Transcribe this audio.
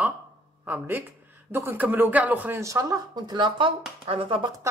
هامليك دوك نكملوا كاع الآخرين ان شاء الله ونتلاقاو على طبق.